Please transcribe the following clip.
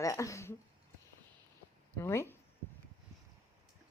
แล้ว โอ้ย